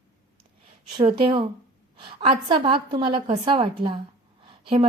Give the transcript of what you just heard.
श्रोते हो, आजचा भाग तुम्हाला कसा वाटला हे मला